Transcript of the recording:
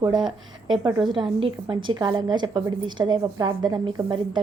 కూడా రేపటి రోజున అన్ని మంచి కాలంగా చెప్పబడింది. ఇష్టదైవ ప్రార్థన మీకు మరింత.